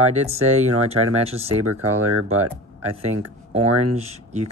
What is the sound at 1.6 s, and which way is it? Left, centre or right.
Speech, right.